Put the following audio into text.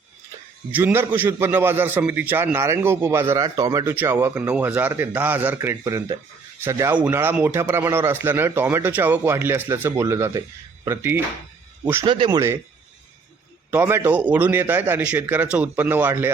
जुन्नर कृषी उत्पन्न बाजार समितीच्या नारायणगाव उपबाजारात टोमॅटोची आवक 9,000 ते 10,000 क्रेटपर्यंत आहे. सध्या उन्हाळा मोठ्या प्रमाणावर असल्यानं टोमॅटोची आवक वाढली असल्याचं बोललं जाते. प्रति उष्णतेमुळे टोमॅटो ओढून येत आहेत आणि शेतकऱ्याचं उत्पन्न वाढले.